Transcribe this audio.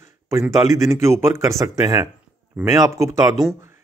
45 दिन के ऊपर कर सकते हैं। मैं आपको बता दूं।